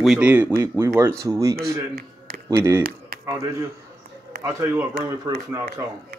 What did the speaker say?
We did. We worked 2 weeks. No, you didn't. We did. Oh, did you? I'll tell you what, bring me proof and I'll tell them.